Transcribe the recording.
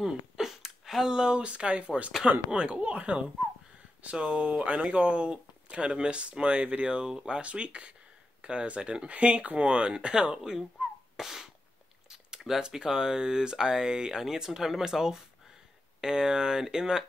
Hello, Skyforce. Cunt. Oh my god, what? Hello. So, I know you all kind of missed my video last week, because I didn't make one. That's because I need some time to myself, and in that